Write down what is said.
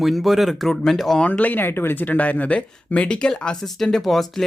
മുൻപൊരു recruitment ഓൺലൈനായിട്ട് വിളിച്ചിട്ടുണ്ടായിരുന്നത് medical assistant.